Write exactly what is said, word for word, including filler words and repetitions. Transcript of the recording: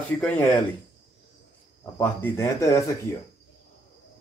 Fica em L. A parte de dentro é essa aqui, ó.